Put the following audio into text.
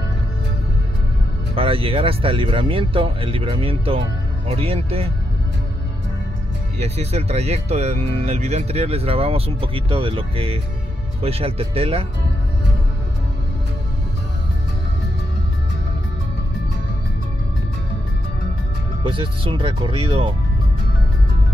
Para llegar hasta el libramiento Oriente. Y así es el trayecto. En el video anterior les grabamos un poquito de lo que fue Xaltetela. Pues este es un recorrido.